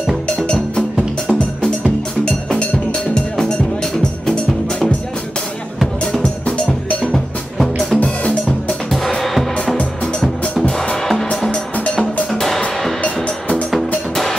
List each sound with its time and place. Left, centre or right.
0.5 s music: left
2.2 s cowbell: left
6.4 s percussion: left
7.5 s music: centre
12.3 s music: centre
13.0 s music: left
13.7 s music: centre